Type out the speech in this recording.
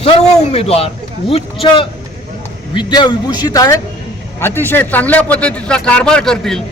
सर्व उमेदवार उच्च विद्याविभूषित आहेत, अतिशय चांगल्या पद्धतीचा कारभार करतील.